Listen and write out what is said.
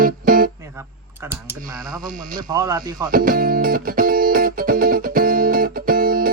เนี่ยครับก็ดังขึ้นมานะครับเพราะมันไม่เพราะเวลาตีคอร์ด